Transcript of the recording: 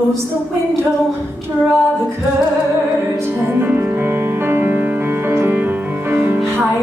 Close the window, draw the curtain. Hide.